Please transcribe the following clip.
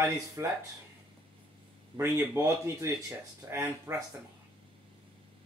Is flat. Bring your both knee to your chest and press the knee.